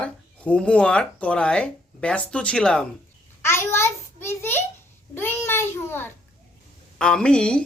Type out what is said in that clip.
Homework করায় ব্যস্ত ছিলাম। I was busy doing my homework. আমি।